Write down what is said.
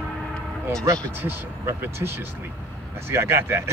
On repetition, repetitiously. I see, I got that.